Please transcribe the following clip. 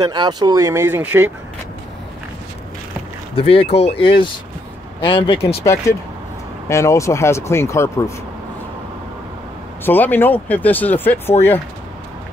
In absolutely amazing shape. The vehicle is Anvik inspected and also has a clean car proof. So let me know if this is a fit for you.